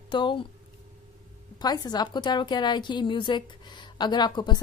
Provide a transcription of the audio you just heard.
तो पाइसेस, आपको टैरो कह रहा है कि म्यूजिक अगर आपको पसंद।